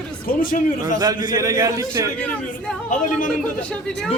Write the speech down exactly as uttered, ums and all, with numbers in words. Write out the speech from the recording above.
Özel Konuşamıyoruz aslında. bir yere geldik de. Göremiyoruz. Ne Havalimanında da. Konuşabiliyoruz.